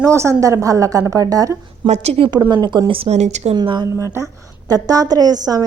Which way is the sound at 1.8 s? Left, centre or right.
Right.